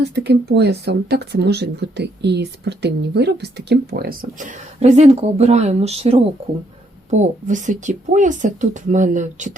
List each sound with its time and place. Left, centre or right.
0.0 s speech: right